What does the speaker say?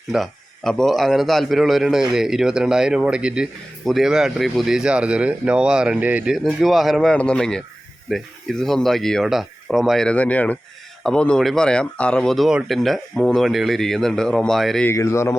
ഉണ്ടാ. അപ്പോൾ അങ്ങനെ താല്പര്യമുള്ളവരുണ്ട്. ഇത് 22,000 രൂപ മുടക്കിയിട്ട് പുതിയ ബാറ്ററി, പുതിയ charger, no warranty ആയിട്ട് നിങ്ങൾക്ക് വാഹനം വേണമെന്നുണ്ടെങ്കിൽ ഇത് സ്വന്തമാക്കിയോ കേട്ടോ. റൊമായിര തന്നെയാണ്. അപ്പോൾ ഒന്നുകൂടി പറയാം, 60 വോൾട്ടിന്റെ 3 വണ്ടികൾ ഇരിക്കുന്നുണ്ട്. റൊമായിര ഈഗിൾ എന്ന് പറഞ്ഞ.